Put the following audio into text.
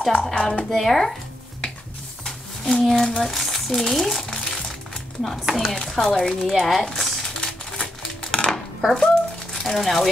Stuff out of there. And let's see. I'm not seeing a color yet. Purple? I don't know. We